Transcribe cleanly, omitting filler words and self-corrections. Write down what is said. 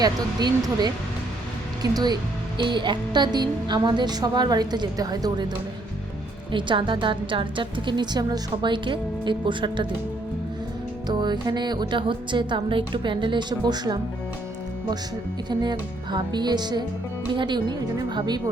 এত দিন ধরে, কিন্তু এই একটা দিন আমাদের সবার বাড়িতে যেতে হয় দৌড়ে দৌড়ে। এই চাঁদা যার যার থেকে নিচে আমরা সবাইকে এই প্রসাদটা দেব। তো এখানে ওটা হচ্ছে, তা আমরা একটু প্যান্ডেলে এসে বসলাম। এখানে এক ভাবি এসে, বিহারি উনি, ওই জন্য ভাবিই।